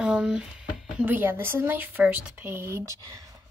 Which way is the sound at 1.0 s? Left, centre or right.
Right.